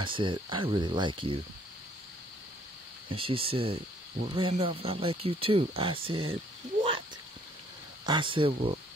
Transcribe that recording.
I said, I really like you. And she said, well, Randolph, I like you too. I said, what? I said, well,